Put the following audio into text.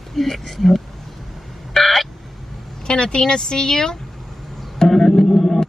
Can Athena see you?